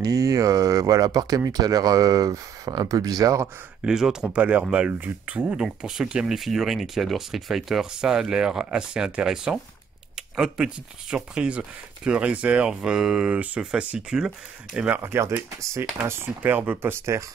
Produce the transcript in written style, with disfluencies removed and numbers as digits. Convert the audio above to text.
Voilà, à part Cammy qui a l'air un peu bizarre, les autres ont pas l'air mal du tout. Donc pour ceux qui aiment les figurines et qui adorent Street Fighter, ça a l'air assez intéressant. Autre petite surprise que réserve ce fascicule, eh bien regardez, c'est un superbe poster.